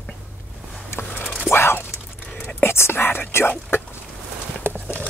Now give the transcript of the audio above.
Well, it's not a joke.